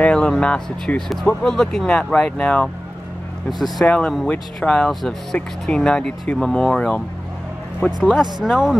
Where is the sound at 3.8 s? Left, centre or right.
Centre.